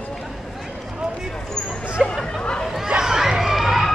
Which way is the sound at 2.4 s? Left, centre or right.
Left.